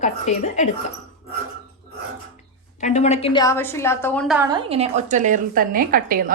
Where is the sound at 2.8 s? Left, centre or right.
Centre.